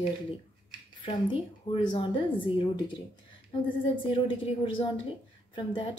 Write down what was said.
From the horizontal 0 degree. Now this is at 0 degree horizontally. From that